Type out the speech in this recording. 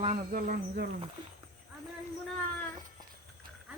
আনো, জল আনো, জল আনো। আমি আনবো না।